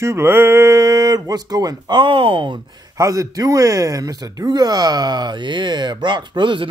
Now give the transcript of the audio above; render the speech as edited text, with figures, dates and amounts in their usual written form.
YouTube land, what's going on? How's it doing, Mr. Duga? Yeah, Brock's Brothers in